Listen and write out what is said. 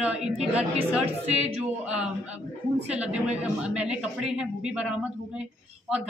इनके घर की सर्च से जो खून से लदे हुए मैले कपड़े हैं वो भी बरामद हो गए और।